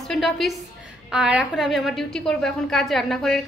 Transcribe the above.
Husband office, আর এখন আমি আমার ডিউটি করবো, এখন কাজ রান্নাঘরের।